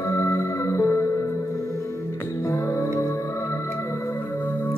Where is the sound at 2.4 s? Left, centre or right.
Left.